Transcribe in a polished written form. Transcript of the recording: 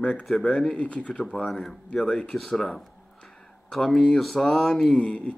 Mektebeni iki kütüphane ya da iki sıra. Kamisani.